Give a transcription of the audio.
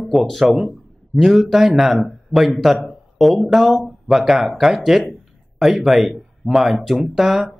Cuộc sống như tai nạn, bệnh tật, ốm đau và cả cái chết. Ấy vậy mà chúng ta.